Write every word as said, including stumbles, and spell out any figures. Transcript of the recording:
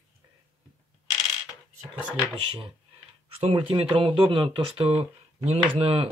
Все последующие. Что мультиметром удобно, то что не нужно.